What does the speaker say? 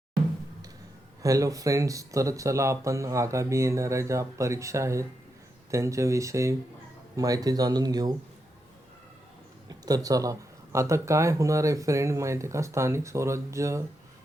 Hello friends, तर चला आपण आगामी येणाऱ्या ज्या परीक्षा आहेत त्यांच्याविषयी माहिती जाणून घेऊ. तर चला, आता काय होणार आहे फ्रेंड माहिती आहे का? स्थानिक स्वराज्य.